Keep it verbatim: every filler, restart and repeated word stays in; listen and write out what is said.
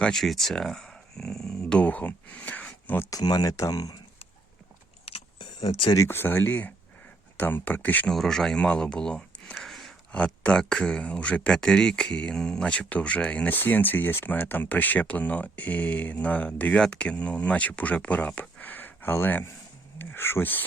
Викачується довго. От в мене там цей рік взагалі там практично врожаю мало було. А так вже п'ятий рік і начебто вже і на сіянці є в мене там прищеплено, і на дев'ятки, ну начебто вже пора б. Але щось.